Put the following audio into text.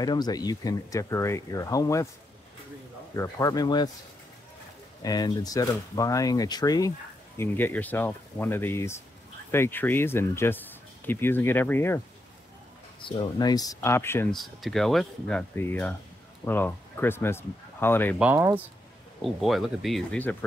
Items that you can decorate your home with, your apartment with, and instead of buying a tree, you can get yourself one of these fake trees and just keep using it every year. So nice options to go with. You got the little Christmas holiday balls. Oh boy, look at these. These are pretty.